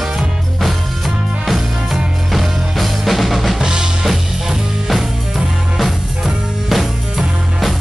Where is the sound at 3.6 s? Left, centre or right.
Right.